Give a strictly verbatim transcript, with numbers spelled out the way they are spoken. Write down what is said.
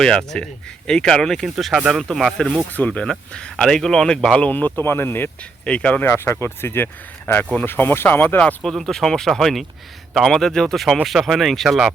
হয়ে আছে। এই কারণে কিন্তু সাধারণত মাছের মুখ চলবে না। আর এইগুলো অনেক ভালো উন্নত মানের নেট, এই কারণে আশা করছি যে কোনো সমস্যা আমাদের আজ পর্যন্ত সমস্যা হয়নি। তো আমাদের যেহেতু সমস্যা হয় না, ইনশাল্লাহ।